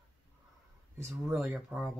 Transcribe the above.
Is really a problem.